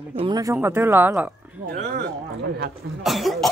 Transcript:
Nó không có thứ lo rồi.